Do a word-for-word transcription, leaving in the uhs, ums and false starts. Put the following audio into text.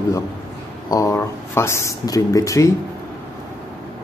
Block or fast drain battery.